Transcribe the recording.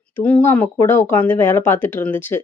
தூங்காம கூட உட்காந்து வேலை பார்த்துட்டு இருந்துச்சு.